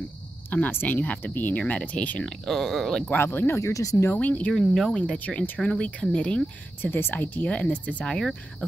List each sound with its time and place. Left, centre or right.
0.5 s speech: left
2.2 s speech: centre
3.1 s speech: left
4.1 s speech: left
4.5 s speech: centre
6.8 s speech: left; by 8.3 s centre